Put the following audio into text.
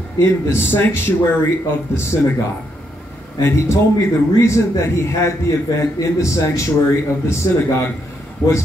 In the sanctuary of the synagogue. And he told me the reason that he had the event in the sanctuary of the synagogue was